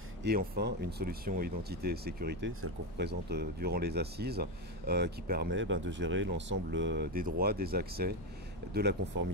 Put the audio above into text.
Et enfin, une solution identité et sécurité, celle qu'on représente durant les assises, qui permet de gérer l'ensemble des droits, des accès, de la conformité.